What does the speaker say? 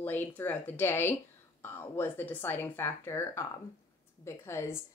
Laid throughout the day was the deciding factor, because